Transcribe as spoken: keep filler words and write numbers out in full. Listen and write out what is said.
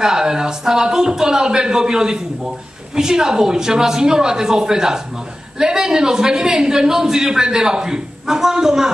Camera, stava tutto l'albergo pieno di fumo. Vicino a voi c'è una signora che soffre d'asma. Le venne uno svenimento e non si riprendeva più. Ma quando mai?